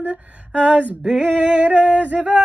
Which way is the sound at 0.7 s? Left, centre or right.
Right.